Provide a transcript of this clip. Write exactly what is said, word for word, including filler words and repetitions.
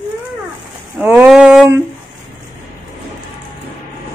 Om.